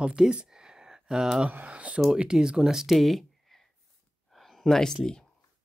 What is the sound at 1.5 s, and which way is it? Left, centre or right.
Speech, right.